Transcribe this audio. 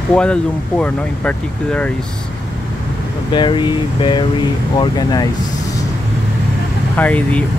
Kuala Lumpur, no, in particular, is very, very organized, highly